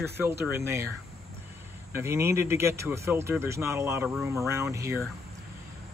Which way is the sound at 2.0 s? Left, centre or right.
Centre.